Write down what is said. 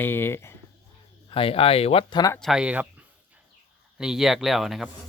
ให้ไอ้วัฒนชัยครับ นี่แยกแล้วนะครับ